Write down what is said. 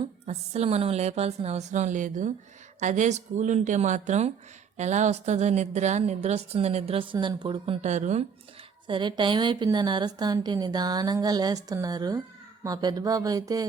అస్సలు మనం లేపాల్సిన అవసరం లేదు. అదే స్కూల్ ఉంటే మాత్రం ఎలా వస్తుందో నిద్ర, నిద్ర వస్తుంది నిద్ర వస్తుందని పడుకుంటారు. సరే టైం అయిపోయిందని అరుస్తా ఉంటే నిదానంగా లేస్తున్నారు. మా పెద్ద బాబు అయితే.